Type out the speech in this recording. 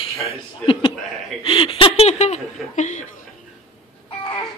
Trying to steal the bag.